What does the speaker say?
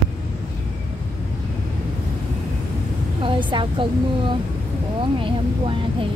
Ơi, sau cơn mưa của ngày hôm qua thì.